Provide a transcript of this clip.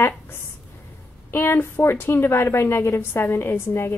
X, and 14 divided by negative 7 is negative.